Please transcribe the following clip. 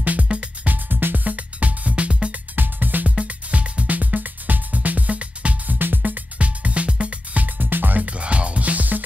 I'm the house.